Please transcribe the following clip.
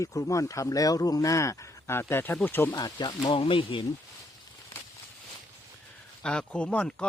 ครูม่อนทำแล้วล่วงหน้าแต่ท่านผู้ชมอาจจะมองไม่เห็น ครูม่อนก็